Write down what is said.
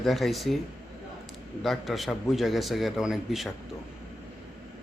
দেখাইছি, ডাক্তার সাহেব বুঝা গেছে এটা অনেক বিষাক্ত।